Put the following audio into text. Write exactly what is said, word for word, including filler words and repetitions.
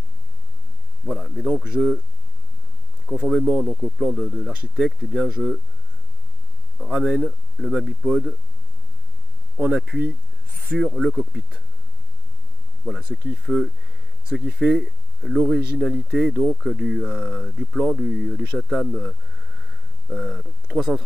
Voilà, mais donc je, conformément donc au plan de, de l'architecte, eh bien je ramène le Mabipod en appui sur le cockpit. Voilà, ce qui fait, ce qui fait l'originalité donc du, euh, du plan du, du Chatham euh, trois cent trente.